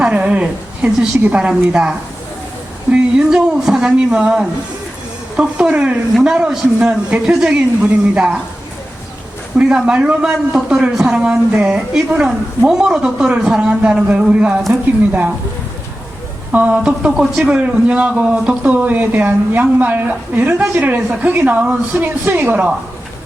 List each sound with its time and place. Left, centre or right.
0.0 s a sound: centre
1.3 s a man's voice: centre
9.6 s a man's voice: centre
16.5 s a man's voice: centre